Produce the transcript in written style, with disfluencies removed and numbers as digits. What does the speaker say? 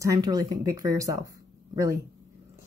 Time to really think big for yourself, really.